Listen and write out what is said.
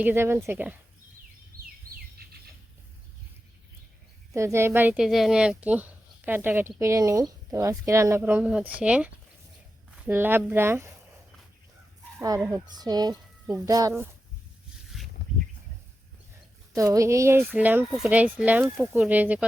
দিকে যাবেন সেটা। তো যাই বাড়িতে যাই আর কি কাটাকাটি করে নেই। তো আজকে রান্না করব হচ্ছে লাবড়া আর হচ্ছে ডাল। তো এই আইছিলাম পুকুরে, আইছিলাম পুকুরে যে।